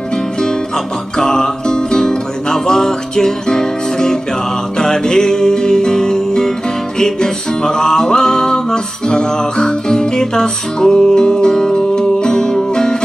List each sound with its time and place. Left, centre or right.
1.1 s music: centre